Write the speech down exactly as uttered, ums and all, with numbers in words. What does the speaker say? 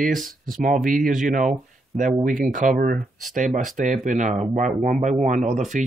Small videos, you know, that we can cover step by step and uh, one by one all the features.